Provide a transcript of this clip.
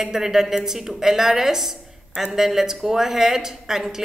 The redundancy to LRS, and then let's go ahead and click.